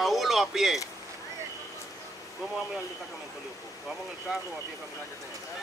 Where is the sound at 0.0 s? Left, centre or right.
Centre.